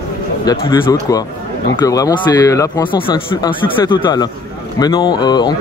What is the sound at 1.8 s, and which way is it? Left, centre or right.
Speech, centre.